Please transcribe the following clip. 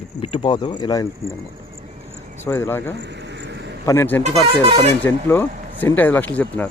Bit పోదు, ఇలా వెళ్తుంది అనమాట. సో ఇలాగా 12 సెంట్లు ఫర్ సేల్. 12 సెంట్లు, సెంట్ 5 లక్షలు చెప్తున్నారు.